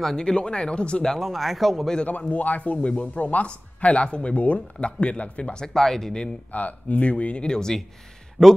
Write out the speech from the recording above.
Là những cái lỗi này nó thực sự đáng lo ngại hay không, và bây giờ các bạn mua iPhone 14 Pro Max hay là iPhone 14, đặc biệt là phiên bản xách tay thì nên lưu ý những cái điều gì. Đầu